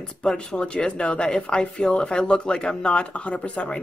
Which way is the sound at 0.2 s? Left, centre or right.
Left.